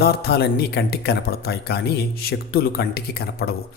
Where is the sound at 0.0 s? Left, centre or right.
Left.